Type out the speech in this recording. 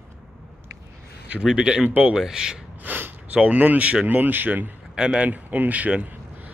Should we be getting bullish? So Nunshan, Munshan, MN, Unshan.